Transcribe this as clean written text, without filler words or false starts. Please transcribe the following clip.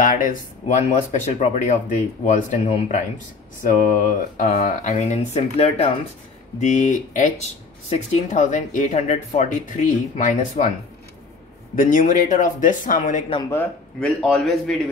That is one more special property of the Wolstenholme primes. So, I mean, in simpler terms, the H 16,843 minus 1, the numerator of this harmonic number will always be